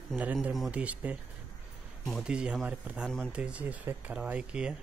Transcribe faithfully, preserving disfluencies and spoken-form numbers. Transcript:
नरेंद्र मोदी इस पर, मोदी जी हमारे प्रधानमंत्री जी इस पर कार्रवाई किए।